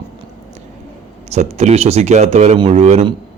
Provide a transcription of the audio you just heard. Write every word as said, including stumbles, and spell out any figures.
സത്യത്തിൽ വിശ്വസിക്കാത്തവരെ മുഴുവനും.